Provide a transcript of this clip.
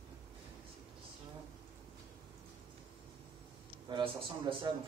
Voilà, ça ressemble à ça. Donc.